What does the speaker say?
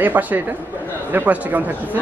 এই পাশে এটার প্রাইসটা কেমন থাকতেছে?